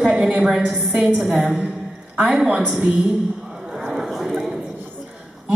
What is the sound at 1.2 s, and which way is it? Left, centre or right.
A woman's voice, centre.